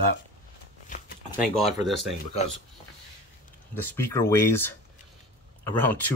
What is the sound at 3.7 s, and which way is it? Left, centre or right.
Speech, centre.